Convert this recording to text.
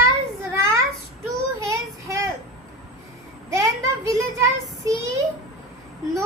Rush to his help. Then the villagers see no